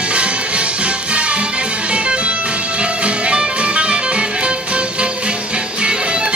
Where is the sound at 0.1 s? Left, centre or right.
Right.